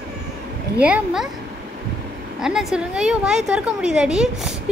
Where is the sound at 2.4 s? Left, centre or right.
Centre.